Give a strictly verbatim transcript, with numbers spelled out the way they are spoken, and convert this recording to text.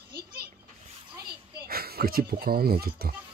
口ポカーンなっとった。